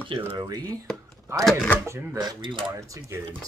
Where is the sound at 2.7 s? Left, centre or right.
Right.